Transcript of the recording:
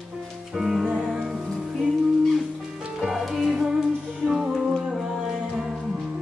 Feeling confused, not even sure where I am.